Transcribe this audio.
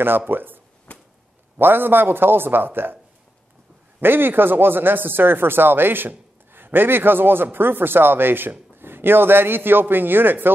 Up with? Why doesn't the Bible tell us about that? Maybe because it wasn't necessary for salvation. Maybe because it wasn't proof for salvation. You know, that Ethiopian eunuch,